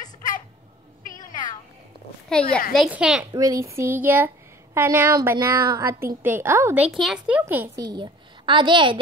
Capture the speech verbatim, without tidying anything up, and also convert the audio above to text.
Surprise for you now. Hey, yeah, they can't really see you right now, but now I think they, oh, they can't, still can't see you. Oh, there.